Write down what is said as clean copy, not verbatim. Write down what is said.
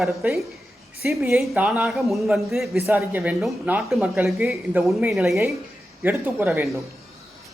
CBI தானாக முன்வந்து விசாரிக்க வேண்டும். நாட்டு மக்களுக்கு இந்த உண்மை நிலையை எடுத்துக் கூற வேண்டும்.